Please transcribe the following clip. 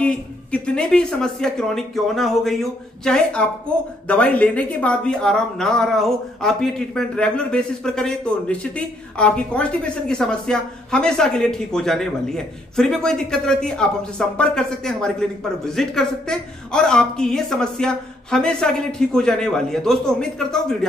कितने भी समस्या क्रॉनिक क्यों ना हो गई हो, चाहे आपको दवाई लेने के बाद भी आराम ना आ रहा हो, आप ये treatment regular basis पर करें तो निश्चित ही आपकी कॉन्स्टिपेशन की समस्या हमेशा के लिए ठीक हो जाने वाली है। फिर भी कोई दिक्कत रहती है आप हमसे संपर्क कर सकते हैं, हमारे क्लिनिक पर विजिट कर सकते हैं और आपकी ये समस्या हमेशा के लिए ठीक हो जाने वाली है। दोस्तों उम्मीद करता हूं वीडियो।